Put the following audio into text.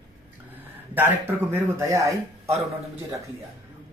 Director को मेरे को दया आई और उन्होंने मुझे रख लिया।